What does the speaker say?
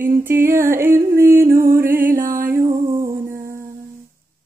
انت يا أمي نور العيون.